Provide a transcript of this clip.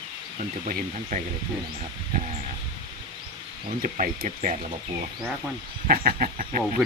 มันจะไปเห็นทั้งไตกันเลยปูนะครับ มันจะไป78แล้วบ่ปู แรกมัน เว้าพื้น